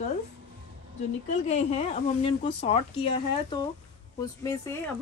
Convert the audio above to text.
जो निकल गए हैं, अब हमने उनको सॉर्ट किया है, तो उसमें से अब।